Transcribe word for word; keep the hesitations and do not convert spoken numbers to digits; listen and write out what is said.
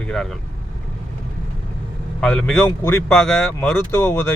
வருகிறார்கள். அதில் மிகவும் குறிப்பாக மருத்துவ உதவி.